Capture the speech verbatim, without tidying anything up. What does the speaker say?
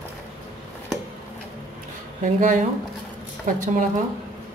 வெங்காயம், பச்சை மிளகா.